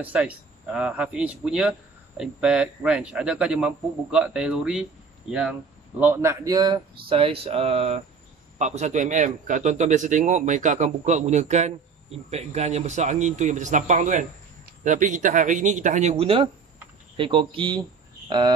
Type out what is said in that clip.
Size half inch punya impact wrench. Adakah dia mampu buka tayar lori yang lock nut dia size 41 mm? Kalau tuan-tuan biasa tengok, mereka akan buka gunakan impact gun yang besar angin tu, yang macam senapang tu kan. Tetapi kita hari ini kita hanya guna Hikoki.